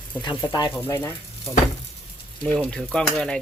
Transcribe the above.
ผมทำสไตล์ผมเลยนะ ผม มือผมถือกล้องด้วยอะไร